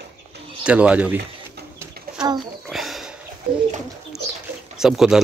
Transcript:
चलो आ जाओ अभी। आओ। सबको।